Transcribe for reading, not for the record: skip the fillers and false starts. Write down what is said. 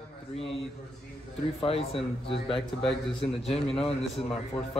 Three fights and just back to back, just in the gym, and this is my fourth fight.